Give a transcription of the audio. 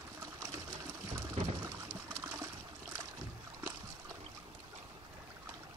(no speech)